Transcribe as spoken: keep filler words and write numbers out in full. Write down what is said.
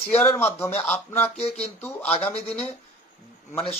শেয়ারের মাধ্যমে আপনাকে কিন্তু আগামী দিনে মানে।